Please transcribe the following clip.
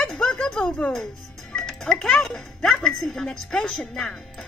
Book of Boo-Boos. Okay, that will see the next patient now.